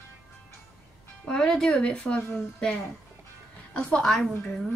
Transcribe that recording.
Why would I do a bit further there? That's what I'm wondering.